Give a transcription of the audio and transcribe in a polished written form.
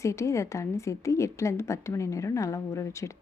சேர்த்து இதை தண்ணி சேர்த்து 8லேருந்து 10 மணி நேரம் நல்லா ஊற வச்சு எடுத்து.